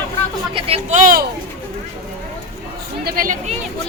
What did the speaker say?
আমরাও তোমাকে দেখবো। শুনতে পেলে কি?